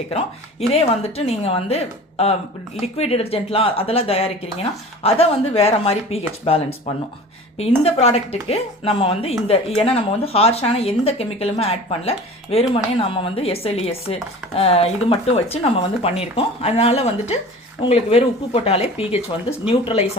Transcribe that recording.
சேர்க்குறோம். இதே வந்துட்டு நீங்கள் வந்து லிக்விட் டிடர்ஜென்ட்லாம் அதெல்லாம் தயாரிக்கிறீங்கன்னா அதை வந்து வேறு மாதிரி பிஹெச் பேலன்ஸ் பண்ணும். இப்போ இந்த ப்ராடக்ட்டுக்கு நம்ம வந்து ஏன்னா நம்ம வந்து ஹார்ஷான எந்த கெமிக்கலுமே ஆட் பண்ணல, வெறுமனே நம்ம வந்து SLES இது மட்டும் வச்சு நம்ம வந்து பண்ணியிருக்கோம். அதனால் வந்துட்டு உங்களுக்கு வெறும் உப்பு போட்டாலே பிஹெச் வந்து நியூட்ரலைஸ்.